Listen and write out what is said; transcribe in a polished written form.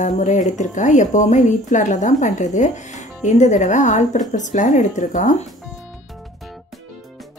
முறை எடுத்திருக்கேன். எப்போவுமே வீட் ஃப்ளாரில் தான் பண்ணுறது. இந்த தடவை all purpose flower எடுத்திருக்கோம்.